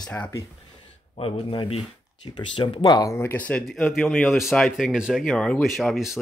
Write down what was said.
Happy. Why wouldn't I be? Jeepers jump. Well, like I said, the only other side thing is that, you know, I wish obviously.